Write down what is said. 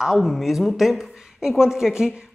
ao mesmo tempo, enquanto que aqui